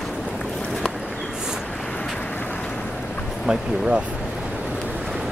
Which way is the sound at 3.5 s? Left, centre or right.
Centre.